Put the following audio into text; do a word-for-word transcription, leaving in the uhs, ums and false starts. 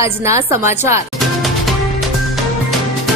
આજના સમાચાર.